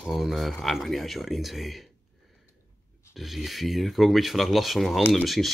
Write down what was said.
Gewoon, maakt niet uit joh. 1, 2, 3, 4. Ik heb ook een beetje vandaag last van mijn handen. Misschien